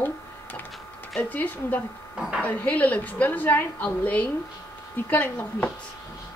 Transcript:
Nou, het is omdat het hele leuke spellen zijn, alleen die kan ik nog niet.